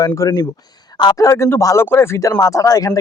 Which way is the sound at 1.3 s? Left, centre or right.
Left.